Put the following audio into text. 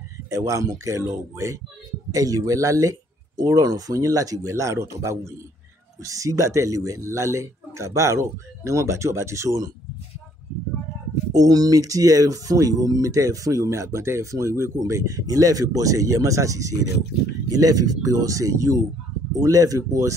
Ẹ wá mú kẹ́ ẹ lọ wẹ̀. Ẹ lè wẹ̀ lálẹ́, ó rọrùn fún yín láti wẹ̀ láàárọ̀ tó bá wù yín. Kò sígbà tẹ́ ẹ lè wẹ̀ lálẹ́ tàbá àárọ̀ níwọ̀n ìgbà tí ó bá ti sóòrùn. Omi tí ẹ fún yìí, omi tẹ́ ẹ fún yìí, omi àgbọn tẹ́ ẹ fún ewé kò ń bẹ̀, ilé ẹ fi pọ ọṣẹ yìí, ẹ má ṣàṣìṣe rẹ o. Ilé ẹ fi pe ọṣẹ yìí o, òun lẹ́ fi po ọṣẹ.